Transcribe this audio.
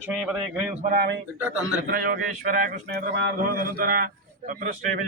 లక్ష్మీపదే గ్రీం స్మరామి. తత్ర యోగేశ్వర కృష్ణేంద్ర పార్థో ధనుధర తత్ర శ్రీ.